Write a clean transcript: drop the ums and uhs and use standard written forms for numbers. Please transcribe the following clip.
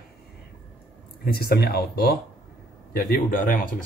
Ini sistemnya auto, jadi udara yang masuk ke